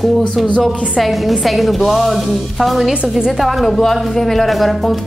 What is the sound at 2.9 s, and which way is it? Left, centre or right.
Speech, right.